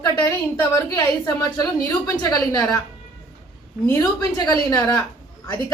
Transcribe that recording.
ఒక్కటైనా ఇంతవరకు 5 సంవత్సరాలు నిరూపించగలిగినారా?